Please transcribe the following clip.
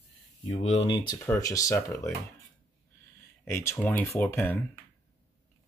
You will need to purchase separately a 24-pin.